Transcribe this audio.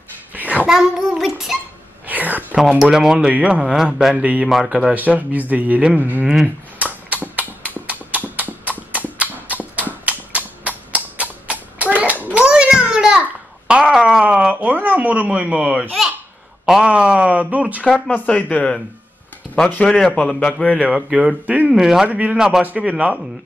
Ben bu bütün. Tamam, Buğlem onu da yiyor. Ha, ben de yiyeyim arkadaşlar. Biz de yiyelim. Bu oyun hamuru. Aa, oyun hamuru muymuş? Evet. Aa, dur çıkartmasaydın. Bak şöyle yapalım. Bak böyle bak, gördün mü? Hadi birini al, başka birini al.